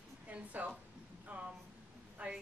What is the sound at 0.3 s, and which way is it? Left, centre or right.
Speech, right.